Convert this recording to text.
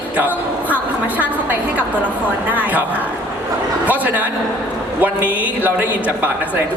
ครับ เพิ่มความธรรมชาติเข้าไปให้กับตัวละครได้ ครับ ค่ะ เพราะฉะนั้นวันนี้เราได้ยินจากปากนักแสดงทุก